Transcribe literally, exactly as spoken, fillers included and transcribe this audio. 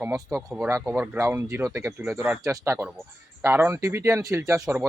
সমস্ত খবরাখবর ground zero থেকে তুলে ধরার চেষ্টা করব, কারণ টিভিটেন শিলচর সর্ব।